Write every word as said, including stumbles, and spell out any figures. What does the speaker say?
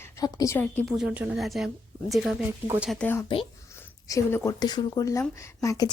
সব কিছু আর কি পুজোর জন্য যা যা যেভাবে আর কি গোছাতে হবে সেগুলো করতে শুরু করলাম। মাকে।